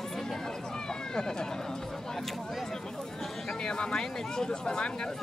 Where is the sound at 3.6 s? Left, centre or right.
Centre.